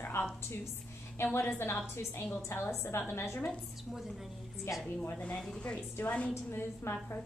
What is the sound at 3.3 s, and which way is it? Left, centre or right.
Speech, left.